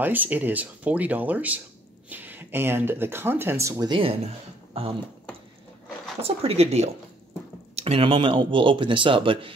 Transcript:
It is $40, and the contents within, that's a pretty good deal. I mean, in a moment we'll open this up, but